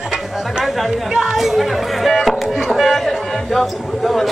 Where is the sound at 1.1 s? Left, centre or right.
Centre.